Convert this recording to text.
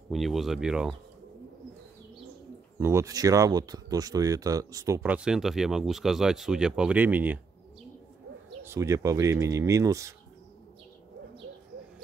У него забирал. Ну вот вчера вот то, что это 100%, я могу сказать, судя по времени, минус.